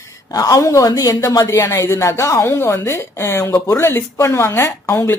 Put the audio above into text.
அவங்க வந்து எந்த மாதிரியான இதுனாக்கா அவங்க வந்து உங்க பொருளை லிஸ்ட் பண்ணுவாங்க. அவங்களுக்கு.